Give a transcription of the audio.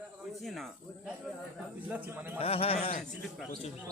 বলছি না। হ্যাঁ হ্যাঁ হ্যাঁ, স্লিপ। প্রচুর।